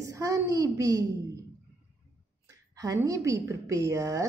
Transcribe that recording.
Honeybee. Honeybee prepares.